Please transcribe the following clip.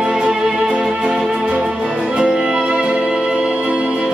(no speech)